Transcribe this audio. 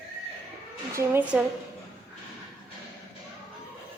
Jimmy sir.